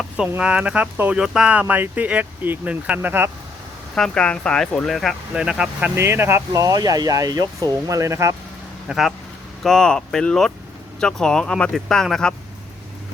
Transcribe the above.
ส่งงานนะครับ Toyota Mighty X อีกหนึ่งคันนะครับ ท่ามกลางสายฝนเลยครับเลยนะครับ คันนี้นะครับล้อใหญ่ๆ ยกสูงมาเลยนะครับ ก็เป็นรถเจ้าของเอามาติดตั้งนะครับ